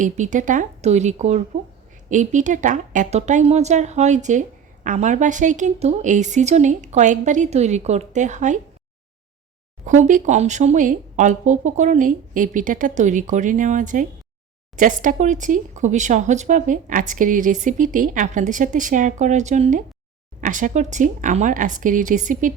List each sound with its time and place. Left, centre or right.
0.0 s a woman's voice: right
9.8 s a woman's voice: right